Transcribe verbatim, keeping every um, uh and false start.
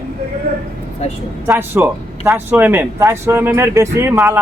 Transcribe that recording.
চারশো চারশো চারশো এম এম চারশো এম এম এর বেশি মাল।